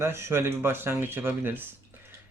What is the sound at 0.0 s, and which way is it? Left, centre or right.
Speech, right.